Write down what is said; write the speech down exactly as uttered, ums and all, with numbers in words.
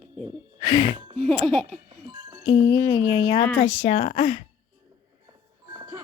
İyi veriyorsun ya taşa.